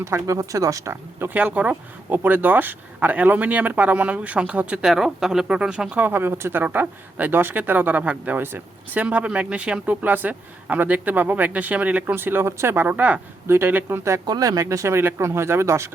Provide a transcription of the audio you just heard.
থাকবে হচ্ছে 10টা। তো খেয়াল করো, ওপরে 10 আর অ্যালুমিনিয়ামের পারমাণবিক সংখ্যা হচ্ছে 13, তাহলে প্রোটন সংখ্যাও হবে হচ্ছে 13টা, তাই 10কে 13 দ্বারা ভাগ দেওয়া হয়েছে। সেমভাবে ম্যাগনেসিয়াম 2 প্লাসে আমরা দেখতে পাবো ম্যাগনেসিয়ামের ইলেকট্রন ছিল হচ্ছে 12টা, দুইটা ইলেকট্রন ত্যাগ করলে ম্যাগনেসিয়ামের ইলেকট্রন হয়ে যাবে 10টা।